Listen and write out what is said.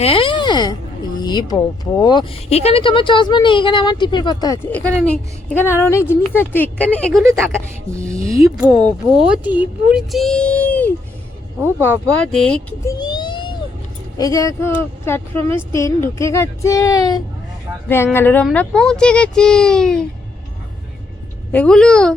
হ্যাঁ, ই বাবা, এখানে তোমার চশমা নেই, এখানে আমার টিপের পাতা আছে, এখানে নেই, এখানে আরো অনেক জিনিস আছে, এখানে এগুলো টাকা। ই বাবা, টিপুরছি, ও বাবা দেখি দেখি, এই দেখো প্ল্যাটফর্মে ট্রেন ঢুকে গেছে, ব্যাঙ্গালোর আমরা পৌঁছে গেছি। এগুলো।